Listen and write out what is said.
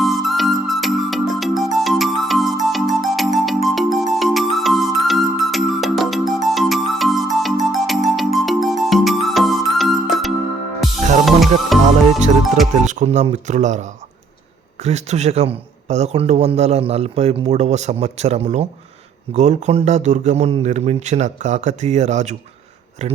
కర్మన్ఘాట్ ఆలయ చరిత్ర తెలుసుకుందాం మిత్రులారా. క్రీస్తు శకం 1143వ సంవత్సరంలో గోల్కొండ దుర్గమును నిర్మించిన కాకతీయ రాజు.